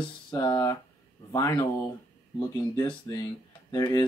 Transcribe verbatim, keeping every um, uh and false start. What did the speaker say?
This uh, vinyl looking disc thing, there is.